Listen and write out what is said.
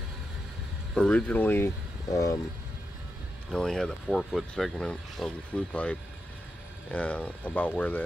Originally, I only had a 4-foot segment of the flue pipe about where